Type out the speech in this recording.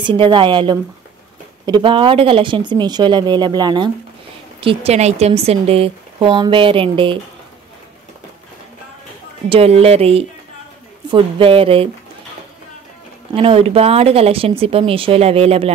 ായാലും ഒരുപാട് collections മീഷോയിൽ available ആണ്. Kitchen items ഉണ്ട്, ഹോം വെയർ ഉണ്ട്, jewellery, food wear, അങ്ങനെ ഒരുപാട് കളക്ഷൻസ് ഇപ്പോൾ മീഷോയിൽ അവൈലബിൾ ആണ്.